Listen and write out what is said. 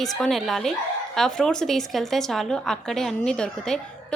తీసుకొని వెళ్ళాలి. ఆ ఫ్రూట్స్ తీసుకెళ్తే చాలు, అక్కడే అన్నీ దొరుకుతాయి.